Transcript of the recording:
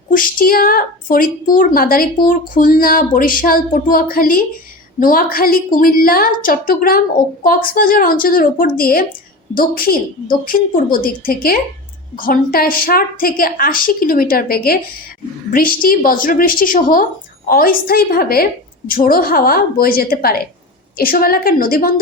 কুষ্টিয়া, ফরিদপুর, মাদারীপুর, খুলনা, বরিশাল, পটুয়াখালী, নোয়াখালী, কুমিল্লা, চট্টগ্রাম ও কক্সবাজার অঞ্চলের ওপর দিয়ে দক্ষিণ দক্ষিণ পূর্ব দিক থেকে ঘন্টায় 60 থেকে 80 কিলোমিটার বেগে বৃষ্টি, বজ্রবৃষ্টি সহ অস্থায়ীভাবে ঝোড়ো হাওয়া বয়ে যেতে পারে। এসব এলাকার নদীবন্দর।